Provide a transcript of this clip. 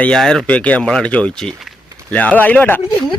5000 റുപ്യക്ക് നമ്മളാണ് ചോദിച്ചു. അതിൽ വേണ്ട.